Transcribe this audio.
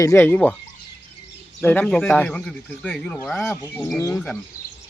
เรื่อยอยู่บ่ ได้นำหลวงตา มันก็สิถืกได้อยู่หรอวะ ผมก็บ่ฮู้คือกัน